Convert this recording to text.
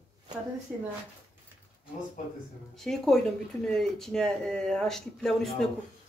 Patates yemeği. Nasıl patates yemeği? Şeyi koydum bütün içine, haşlı pilavın üstüne.